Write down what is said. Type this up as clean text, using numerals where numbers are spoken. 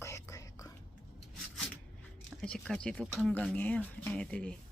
아이고, 아직까지도 건강해요, 애들이.